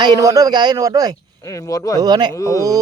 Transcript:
Ain wotด้วย เมื่อกี้ ain wotด้วย เออ หนวดด้วย เออ เนี่ย โอ้